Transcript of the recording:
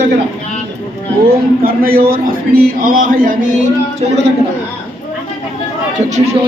దగ్గర ఓం కర్ణయోర్ అశ్విని ఆవాహయామి. చెవుల దగ్గర చక్షుషో.